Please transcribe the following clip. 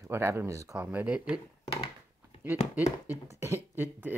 What happened, Mrs. Coleman?